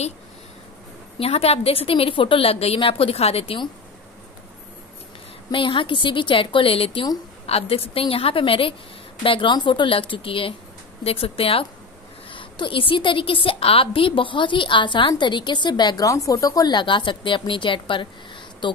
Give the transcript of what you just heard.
यहाँ पे आप देख सकते हैं मेरी फ़ोटो लग गई है। मैं आपको दिखा देती हूँ। मैं यहाँ किसी भी चैट को ले लेती हूँ। आप देख सकते हैं यहाँ पे मेरे बैकग्राउंड फ़ोटो लग चुकी है, देख सकते हैं आप। तो इसी तरीके से आप भी बहुत ही आसान तरीके से बैकग्राउंड फ़ोटो को लगा सकते हैं अपनी चैट पर। तो।